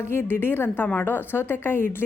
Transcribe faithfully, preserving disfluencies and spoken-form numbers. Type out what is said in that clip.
ದಿಢೀರಂತ ಮಾಡೋ ಸೌತೆಕಾಯಿ ಇಡ್ಲಿ.